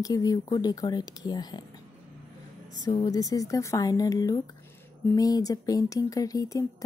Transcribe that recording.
के व्यू को डेकोरेट किया है। So this is the final look. मैं जब पेंटिंग कर रही थी।